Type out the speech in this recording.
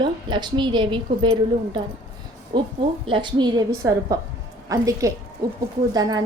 లక్ష్మీదేవి, కుబేరులు ఉంటారు. ఉప్పు లక్ష్మీదేవి స్వరూపం. అందుకే ఉప్పుకు ధనాన్ని.